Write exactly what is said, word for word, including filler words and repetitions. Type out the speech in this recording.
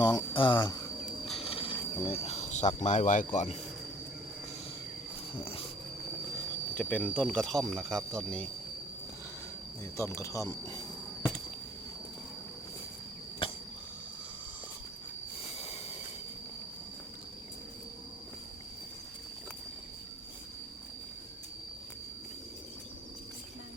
น้องเออ อันนี้สักไม้ไว้ก่อน จะเป็นต้นกระท่อมนะครับต้นนี้ นี่ต้นกระท่อม